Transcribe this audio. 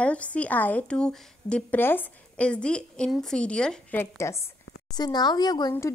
Helps the eye to depress is the inferior rectus. So now we are going to